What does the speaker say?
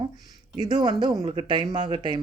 இது வந்து உங்களுக்கு டைம் ஆக டைம்.